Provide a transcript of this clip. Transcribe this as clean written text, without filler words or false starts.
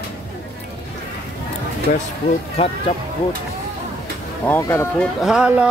Fresh fruit, cut up fruit, all kind of fruit. Hello.